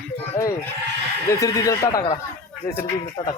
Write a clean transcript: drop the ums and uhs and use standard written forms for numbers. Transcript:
ए जयश्री दिदीला टाटा करा, जयश्री दिदीला टाटा.